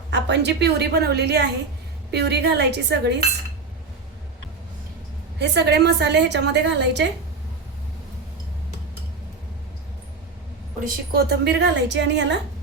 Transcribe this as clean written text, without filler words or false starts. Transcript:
आपण जी प्युरी बनवलेली आहे प्युरी घालायची सगळीच. हे सगळे मसाले ह्याच्यामध्ये घालायचे. थोडीशी कोथिंबीर घालायची आणि याला.